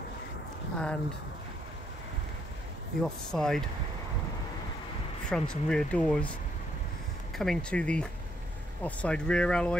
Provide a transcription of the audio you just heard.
And the offside front and rear doors. Coming to the offside rear alloy.